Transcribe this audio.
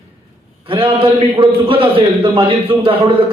खऱ्या अर्थाने मी कुठं चुकत असेल तर माझी चूक दाखवण्याचं.